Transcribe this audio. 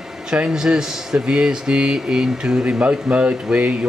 Changes the VSD into remote mode where